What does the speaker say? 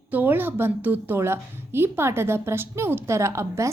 ತೋಳ ಬಂತು ತೋಳ ಈ ಪಾಠದ ಪ್ರಶ್ನೆ ಉತ್ತರ ಅಭ್ಯಾಸ.